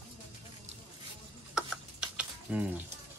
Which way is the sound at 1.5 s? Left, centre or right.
Centre.